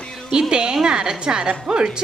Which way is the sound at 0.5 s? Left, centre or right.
Right.